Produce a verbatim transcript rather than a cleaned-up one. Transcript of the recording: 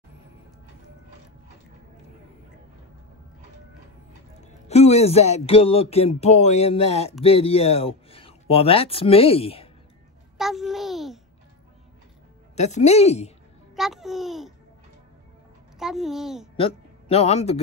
Who is that good-looking boy in that video? Well, that's me. That's me. That's me. That's me. That's me. No, no, I'm the